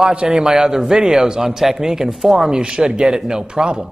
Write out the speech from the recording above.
Watch any of my other videos on technique and form, you should get it no problem.